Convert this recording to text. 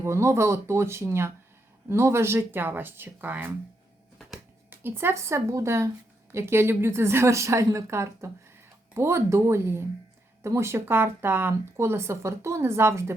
Нове оточення, нове життя вас чекає. І це все буде, як я люблю цю завершальну карту, по долі. Тому що карта Колесо Фортуни завжди.